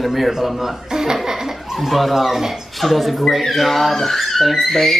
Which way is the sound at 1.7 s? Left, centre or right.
Centre.